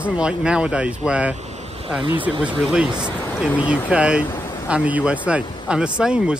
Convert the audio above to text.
Wasn't like nowadays where music was released in the UK and the USA. And the same was